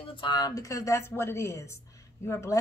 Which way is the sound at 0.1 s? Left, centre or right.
Left.